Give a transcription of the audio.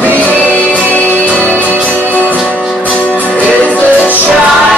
Is a child.